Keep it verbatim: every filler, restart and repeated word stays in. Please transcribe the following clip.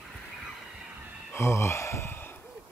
Oh.